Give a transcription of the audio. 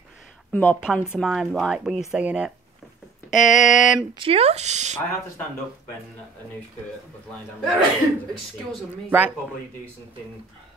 More pantomime like when you're saying it. Josh? I had to stand up when Anushka was lying down on the floor. Excuse me. Right. I'll probably do something.